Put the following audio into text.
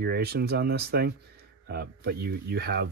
Configurations on this thing, but you have